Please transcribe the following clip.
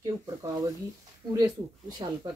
के ऊपर का आवेगी, पूरे सूट शाल पर।